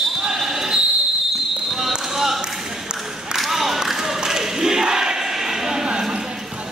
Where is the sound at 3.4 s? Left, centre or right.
Centre; by 6.2 s right.